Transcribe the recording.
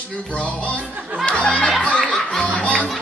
New bra on. We're gonna play it on.